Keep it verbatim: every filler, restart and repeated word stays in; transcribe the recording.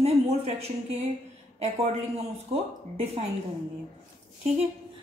में mole fraction के according हम उसको डिफाइन करेंगे, ठीक है।